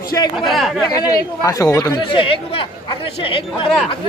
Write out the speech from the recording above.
1 रुपया, 1001 रुपया. अशोक कोथिंबीर. 1101 रुपया, 1101 रुपया.